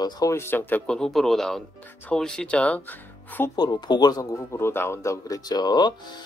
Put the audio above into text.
서울시장 대권 후보로 나온, 서울시장 후보로 보궐선거 후보로 나온다고 그랬죠.